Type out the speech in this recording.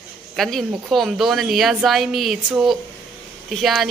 Kan inhmu khawm dawn a ni a, Zaimi chu tihian.